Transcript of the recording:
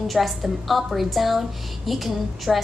Dress them up or down. You can dress